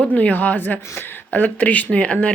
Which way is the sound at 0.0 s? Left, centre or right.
Left.